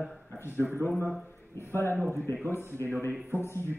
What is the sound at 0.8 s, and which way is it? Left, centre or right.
Speech, left.